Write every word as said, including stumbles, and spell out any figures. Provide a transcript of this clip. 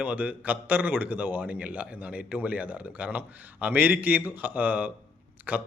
അത് ഖത്തറിന് കൊടുക്കുന്ന വാണിംഗ് അല്ല എന്നാണ് ഏറ്റവും വലിയ യാഥാർത്ഥ്യം. കാരണം അമേരിക്കയും.